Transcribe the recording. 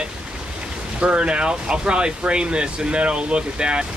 burn out. I'll probably frame this and then I'll look at that.